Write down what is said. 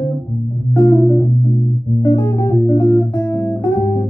(no speech)